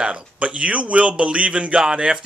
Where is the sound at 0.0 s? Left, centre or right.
Right.